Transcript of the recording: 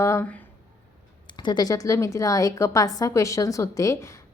तर त्याच्यातलं मी तिला एक 5-6 क्वेश्चन्स होते.